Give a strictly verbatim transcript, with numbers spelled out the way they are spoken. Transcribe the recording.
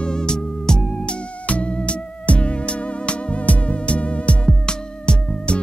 (no speech)